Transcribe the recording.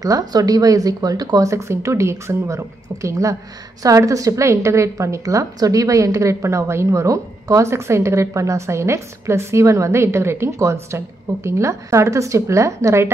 So dy is equal to cos x into dxன்னு வரும். ஓகேங்களா? So அடுத்த ஸ்டெப்பில் இன்டகிரேட் பண்ணிக்கலாம். So dy integrate பண்ணால் ஒய்ன்னு வரும், cos x integrate பண்ணால் sin x plus c1 வந்து இன்டகிரேட்டிங் கான்ஸ்டன்ட். ஓகேங்களா? ஸோ அடுத்த ஸ்டெப்பில் இந்த ரைட்.